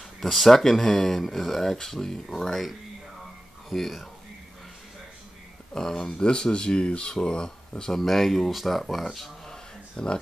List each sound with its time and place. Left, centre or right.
0.2 s speech: centre
3.7 s speech: centre
5.7 s speech: centre
9.9 s speech: left